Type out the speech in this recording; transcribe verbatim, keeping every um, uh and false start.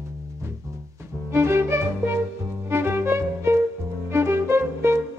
(no speech)